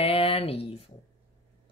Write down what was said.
And evil.